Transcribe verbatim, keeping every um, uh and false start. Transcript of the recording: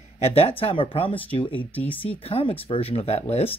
At that time, I promised you a D C Comics version of that list.